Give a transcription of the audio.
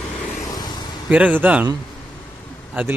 பிறகுதான் அதில்.